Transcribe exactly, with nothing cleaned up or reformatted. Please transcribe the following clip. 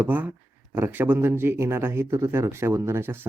पहा, रक्षाबंधन जे येणार आहे, तर त्या रक्षाबंधनाच्या.